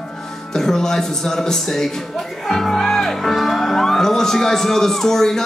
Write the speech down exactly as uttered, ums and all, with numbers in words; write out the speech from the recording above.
That her life is not a mistake. And I want you guys to know the story. Not